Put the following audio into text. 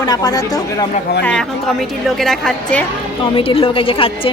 আপাতত হ্যাঁ, এখন কমিটির লোকেরা খাচ্ছে, কমিটির লোক এই যে খাচ্ছে।